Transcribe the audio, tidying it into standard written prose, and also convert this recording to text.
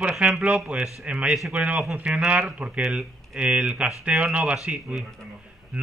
Por ejemplo, pues en MySQL no va a funcionar porque el casteo no va así. Uy.